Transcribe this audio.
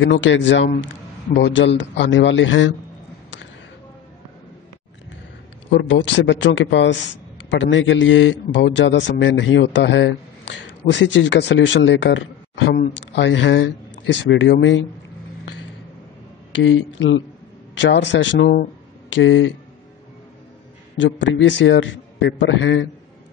इग्नू के एग्ज़ाम बहुत जल्द आने वाले हैं और बहुत से बच्चों के पास पढ़ने के लिए बहुत ज़्यादा समय नहीं होता है। उसी चीज़ का सलूशन लेकर हम आए हैं इस वीडियो में कि 4 सेशनों के जो previous year paper हैं।